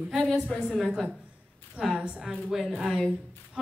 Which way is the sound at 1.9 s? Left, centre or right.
Centre.